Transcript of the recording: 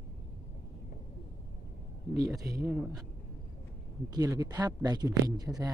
Địa thế các bạn. Kia là cái tháp đài truyền hình xa xa.